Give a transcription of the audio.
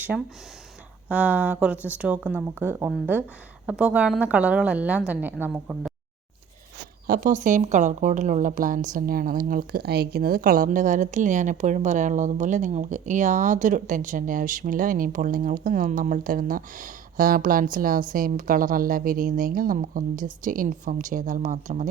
കുറച്ച് സ്റ്റോക്ക് നമുക്ക് ഉണ്ട്. അപ്പോൾ കാണുന്ന കളറുകളെല്ലാം തന്നെ നമുക്കുണ്ട്. അപ്പോൾ സെയിം കളർ കോഡിലുള്ള പ്ലാന്റ്സ് തന്നെയാണ് നിങ്ങൾക്ക് അയക്കുന്നത്. കളറിന്റെ കാര്യത്തിൽ ഞാൻ എപ്പോഴും പറയാറുള്ളതുപോലെ നിങ്ങൾക്ക് യാതൊരു ടെൻഷന്റെ ആവശ്യമില്ല. ഇനിയിപ്പോൾ നിങ്ങൾക്ക് നമ്മൾ തരുന്ന പ്ലാന്റ്സിൽ ആ സെയിം കളറല്ല വിരിയുന്നതെങ്കിൽ നമുക്കൊന്ന് ജസ്റ്റ് ഇൻഫോം ചെയ്താൽ മാത്രം മതി.